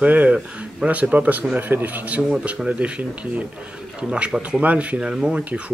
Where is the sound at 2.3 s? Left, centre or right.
Right.